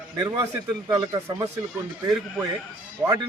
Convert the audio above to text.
నిర్వాసితుల తాలూకా సమస్యలు కొన్ని పేరుకుపోయాయి. వాటిని.